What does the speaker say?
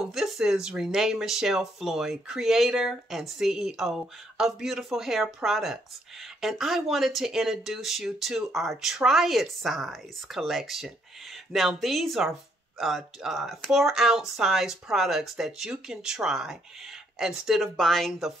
This is Renee Michelle Floyd, creator and CEO of Beautiful Hair Products. And I wanted to introduce you to our Try It Size collection. Now, these are 4-ounce size products that you can try instead of buying the